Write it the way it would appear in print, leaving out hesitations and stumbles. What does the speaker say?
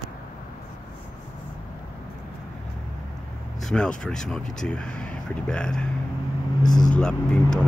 It smells pretty smoky too, pretty bad. This is La Pintora.